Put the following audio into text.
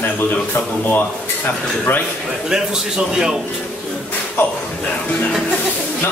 Then we'll do a couple more after the break. With emphasis on the old. Oh, no.